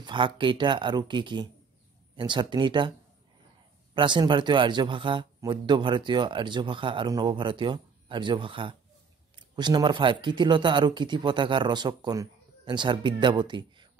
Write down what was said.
ভাগ কেইটা আৰু কি কি? এনচাৰ তিনিটা, প্ৰাচীন ভাৰতীয় আৰ্য ভাষা, মধ্য ভাৰতীয় আৰ্য ভাষা আৰু নৱভাৰতীয় আৰ্য ভাষা। কুৱেশ্যন নম্বৰ 5, কীৰ্তিলতা আৰু কীৰ্তি পতাকাৰ ৰচক কোন? এনচাৰ বিদ্যাৱতী।